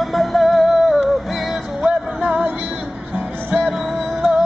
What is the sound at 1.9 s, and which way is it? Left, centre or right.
Music, right.